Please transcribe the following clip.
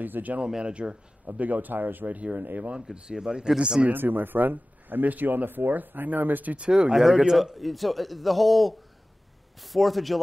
He's the general manager of Big O Tires right here in Avon. Good to see you, buddy. Good to see you too, my friend. I missed you on the 4th. I know, I missed you too. You had a good time? So the whole 4th of July.